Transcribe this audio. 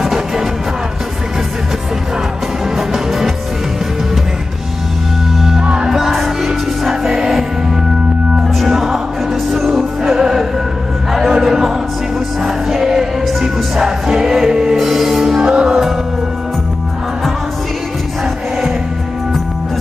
Je sais que c'est de son part, mais Papa, si tu savais, comme je manque de souffle, allô le monde, si vous saviez, si vous saviez. Oh, maman, si tu savais.